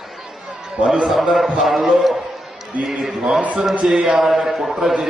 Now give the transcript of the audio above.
పలు సందర్భాల్లో దీన్ని ధ్వంసం చేయాలనే కుట్ర.